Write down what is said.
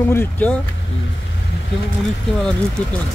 2012, 2012 mana yurib ketgan.